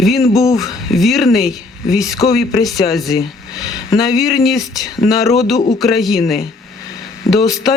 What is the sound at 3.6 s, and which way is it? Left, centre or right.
Speech, centre.